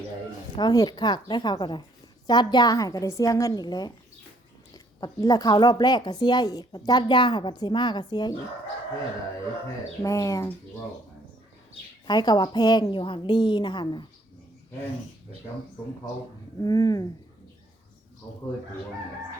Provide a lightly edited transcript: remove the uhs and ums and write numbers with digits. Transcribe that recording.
เขาเฮ็ดคักได้ เขาก็ได้ จัดยาให้ก็ได้เสียเงินอีกแล้ว แล้วเข้ารอบแรกก็เสียอีก จัดยาให้บัดสิมาก็เสียอีก แท้ใด แท้ใด แม่น สิเว้าให้ ไผก็ว่าแพงอยู่ หากดีนะหั่นน่ะ แพงก็จำสมเขา เขาเคยปัวนี่